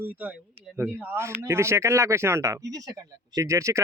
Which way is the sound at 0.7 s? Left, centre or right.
Right.